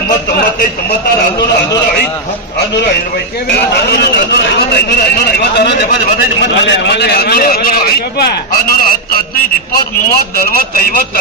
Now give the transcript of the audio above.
90, 95, 96, 600, 605, 605 ರೂಪಾಯಿ, 600, 650, 500, 550, 60, 70, 75, 80, 600, 605, 610, 15, 20, 30, 40, 50.